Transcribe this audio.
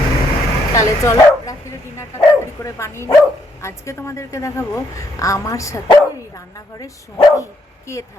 তাহলে চলো রাত্রিরে ডিনারটা তাড়াতাড়ি করে বানিয়ে নিই। আজকে তোমাদেরকে দেখাবো আমার সাথে এই রান্নাঘরের সঙ্গী কে থাকে।